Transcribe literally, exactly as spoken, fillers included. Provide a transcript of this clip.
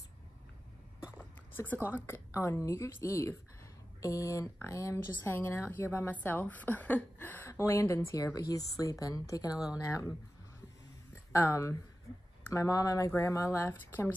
Six o'clock on New Year's Eve, and I am just hanging out here by myself. Landon's here, but he's sleeping, taking a little nap. Um, my mom and my grandma left. Kim